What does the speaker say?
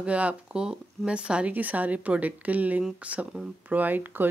अगर आपको मैं सारे के सारे प्रोडक्ट के लिंक सब प्रोवाइड कर।